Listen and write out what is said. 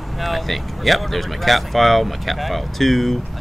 I think. Yep, there's my cap file, my cap file 2.